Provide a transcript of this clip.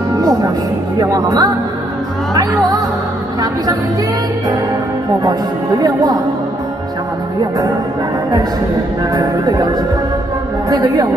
默默许一个愿望好吗？答应我，要闭上眼睛，默默许一个愿望，想好那个愿望，但是有一个要求，那个愿望。